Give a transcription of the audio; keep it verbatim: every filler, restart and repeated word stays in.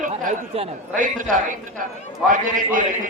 రైతు ఛానల్. రైతు ఛానల్, వాజిరెడ్డి రైతు.